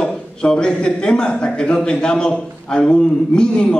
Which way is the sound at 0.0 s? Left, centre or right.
Centre.